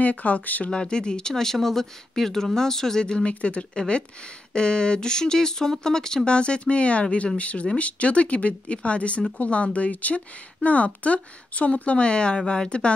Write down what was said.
Kalkışırlar dediği için aşamalı bir durumdan söz edilmektedir. Evet. Düşünceyi somutlamak için benzetmeye yer verilmiştir demiş. Cadı gibi ifadesini kullandığı için ne yaptı? Somutlamaya yer verdi.